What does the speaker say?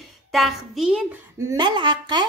تاخذين ملعقة.